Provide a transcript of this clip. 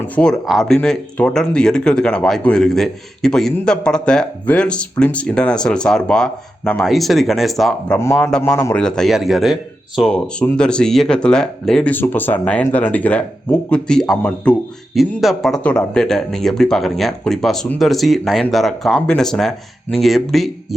4 அப்படின்னு தொடர்ந்து எடுக்கிறதுக்கான வாய்ப்பும் இருக்குது. இப்போ இந்த படத்தை Wales films international சார்பாக நம்ம ஐசரி கணேஷ் தான் பிரம்மாண்டமான முறையில் தயாரிக்கிறாரு. ஸோ சுந்தர் சி இயக்கத்தில் lady super star Nayanthara நடிக்கிற மூக்குத்தி அம்மன் 2 இந்த படத்தோட அப்டேட்டை நீங்கள் எப்படி பார்க்குறீங்க? குறிப்பாக சுந்தர் சி நயன்தாரா காம்பினேஷனை நீங்கள் எப்படி